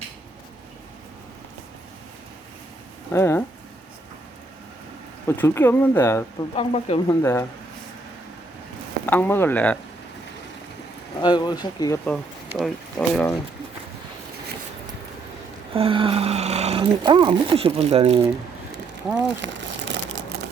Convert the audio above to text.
예? 뭐 줄 게 없는데, 또 빵밖에 없는데. 빵 먹을래? 아이고, 이 새끼, 이거 또 이러. 아, 빵 안 먹고 싶은다니. 아.